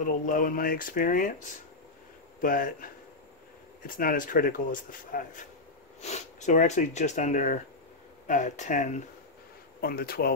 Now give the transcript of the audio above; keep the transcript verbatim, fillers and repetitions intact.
Little low in my experience, but it's not as critical as the five. So we're actually just under uh, ten on the twelve.